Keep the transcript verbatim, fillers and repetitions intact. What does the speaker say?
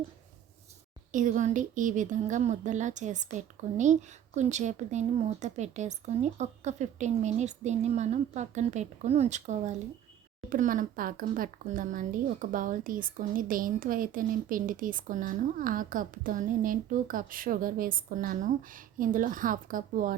ఇదిగోండి, ఈ విధంగా ముద్దలా చేసి పెట్టుకుని కొంచెంసేపు దీన్ని మూత పెట్టేసుకొని ఒక్క ఫిఫ్టీన్ మినిట్స్ దీన్ని మనం పక్కన పెట్టుకుని ఉంచుకోవాలి. ఇప్పుడు మనం పాకం పట్టుకుందామండి. ఒక బౌల్ తీసుకొని దేంతో అయితే నేను పిండి తీసుకున్నానో ఆ కప్పుతోనే నేను two cups sugar వేసుకున్నాను. ఇందులో half cup water.